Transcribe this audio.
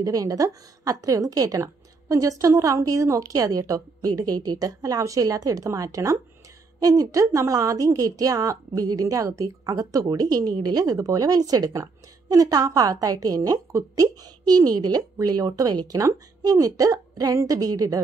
Bede വേണ്ടത് അത്രയൊന്ന് കയറ്റണം. അപ്പം ജസ്റ്റ് ഒന്ന് റൗണ്ട് ചെയ്ത് നോക്കിയാൽ മതി കേട്ടോ. ബീഡ് കയറ്റിയിട്ട് അല്ല ആവശ്യമില്ലാത്ത എടുത്ത് മാറ്റണം. എന്നിട്ട് നമ്മൾ ആദ്യം കയറ്റിയ ആ ബീഡിന്റെ അകത്തുകൂടി ഈ നീഡിൽ ഇതുപോലെ വലിച്ചെടുക്കണം. എന്നിട്ട് ആ ഭാഗത്തായിട്ട് തന്നെ കുത്തി ഈ നീഡിൽ ഉള്ളിലോട്ട് വലിക്കണം. എന്നിട്ട് രണ്ട് ബീഡ്.